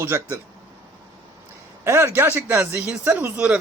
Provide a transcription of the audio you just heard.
Olacaktır. Eğer gerçekten zihinsel huzura